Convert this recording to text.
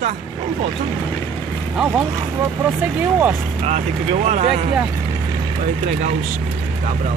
Tá, vamos voltar. Não, vamos prosseguir, Washington. Ah, tem que ver o horário. Aqui, ó. Vai entregar os cabra.